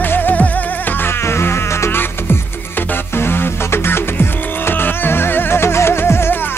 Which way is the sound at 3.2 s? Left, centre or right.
Left.